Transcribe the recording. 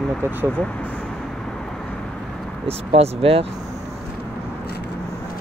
كما كتشوفوا espace vert.